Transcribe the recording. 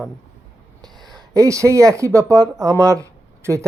এই সেই একই ব্যাপার আমার।